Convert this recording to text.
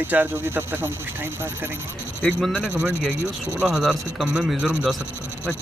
Charge होगी तब तक हम कुछ टाइम पास करेंगे। एक बंदे ने कमेंट किया कि वो 16,000 से कम में मिजोरम जा सकता है। मैं।